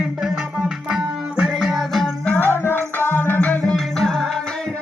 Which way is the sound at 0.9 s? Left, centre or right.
Centre.